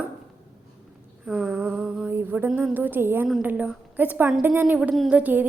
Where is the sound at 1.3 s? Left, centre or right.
Centre.